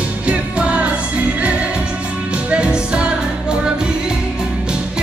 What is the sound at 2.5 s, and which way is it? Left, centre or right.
Music, centre.